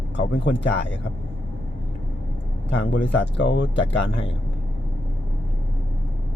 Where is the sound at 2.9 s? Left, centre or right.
Left.